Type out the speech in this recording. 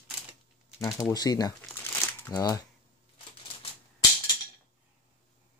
Nào cho bột xin nào. Rồi.